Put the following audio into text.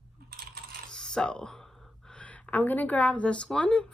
So I'm gonna grab this one.